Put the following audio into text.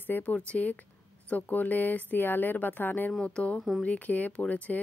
পড়ছিক সকলে শিয়ালের বাথানের মতো হুমড়ি খেয়ে পড়েছে।